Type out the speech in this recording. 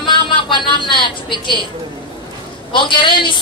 Mama kwa namna ya kipekee. Hongereni.